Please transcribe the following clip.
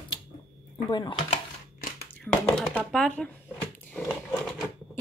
Bueno, vamos a tapar.